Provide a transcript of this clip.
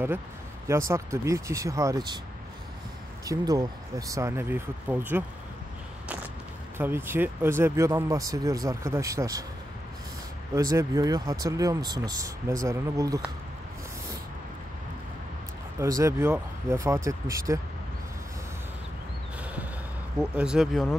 Yasaktı bir kişi hariç. Kimdi o efsanevi futbolcu? Tabii ki Eusebio'dan bahsediyoruz arkadaşlar. Eusebio'yu hatırlıyor musunuz? Mezarını bulduk. Eusebio vefat etmişti. Bu Eusebio'nun